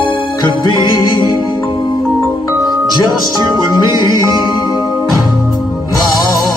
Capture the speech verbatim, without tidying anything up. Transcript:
Could be just you and me.